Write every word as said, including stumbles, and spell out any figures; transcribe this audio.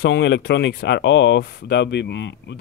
Some electronics are off, that'll be